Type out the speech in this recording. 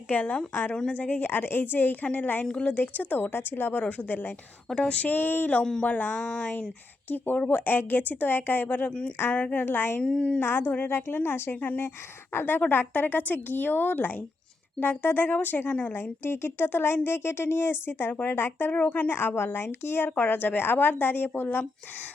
গেলাম আর অন্য জায়গায় গিয়ে, আর এই যে এইখানে লাইনগুলো দেখছো তো, ওটা ছিল আবার ওষুধের লাইন, ওটাও সেই লম্বা লাইন। কি করব, এক গেছি তো একা, এবার আর লাইন না ধরে রাখলে না সেখানে। আর দেখো ডাক্তারের কাছে গিয়েও লাইন, ডাক্তার দেখাবো সেখানেও লাইন, টিকিটটা তো লাইন দিয়ে কেটে নিয়ে এসেছি, তারপরে ডাক্তারের ওখানে আবার লাইন, কী আর করা যাবে, আবার দাঁড়িয়ে পড়লাম।